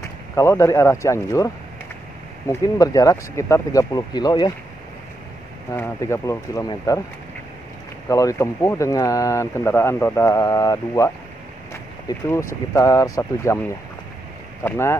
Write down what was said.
Kalau dari arah Cianjur mungkin berjarak sekitar 30 kilo ya. Nah, 30 km. Kalau ditempuh dengan kendaraan roda 2 itu sekitar 1 jam ya. Karena